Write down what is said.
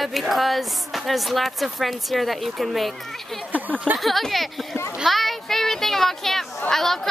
Because there's lots of friends here that you can make. Okay, my favorite thing about camp, I love